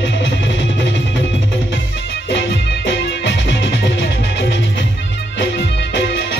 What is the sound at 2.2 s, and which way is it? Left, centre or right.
Music, left.